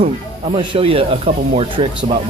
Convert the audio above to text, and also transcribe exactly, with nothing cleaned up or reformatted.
I'm gonna show you a couple more tricks about.